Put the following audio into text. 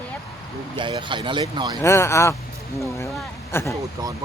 ลูกใหญ่กับไข่นาเล็กหน่อย เออเอา สูตรก่อน